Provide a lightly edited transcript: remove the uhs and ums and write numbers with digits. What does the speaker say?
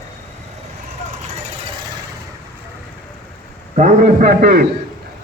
Congress party.